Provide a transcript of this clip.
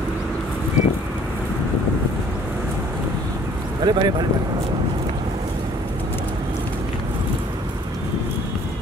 ڀلي ڀلي ڀلي ڀلي.